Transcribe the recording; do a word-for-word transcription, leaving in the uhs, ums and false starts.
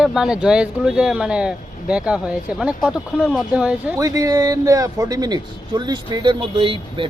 মানে জয়েসগুলো যে মানে বেঁকা হয়েছে, মানে কতক্ষণের মধ্যে হয়েছে? Within forty minutes, চল্লিশ মিনিটের মধ্যে এই।